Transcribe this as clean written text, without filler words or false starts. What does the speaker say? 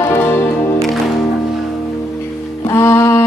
I